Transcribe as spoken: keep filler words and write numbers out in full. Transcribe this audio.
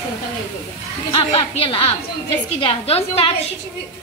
Up, up, yalla, up. Just كده. Don't touch.